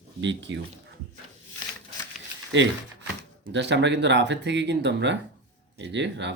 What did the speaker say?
B cube. এই just আমরা কিন্তু রাফের থেকে কিন্তু আমরা এই যে রাফ।